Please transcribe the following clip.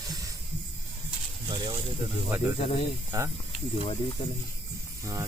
भारी आवाज येतो ना. देवादेवी चालू आहे. हा. देवादेवी चालू आहे. हा.